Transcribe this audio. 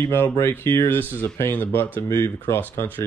Sheet metal brake here. This is a pain in the butt to move across country.